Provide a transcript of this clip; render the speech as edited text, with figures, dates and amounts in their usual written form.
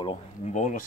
Un volo.